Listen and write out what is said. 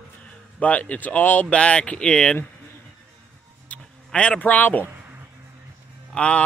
But it's all back in. I had a problem.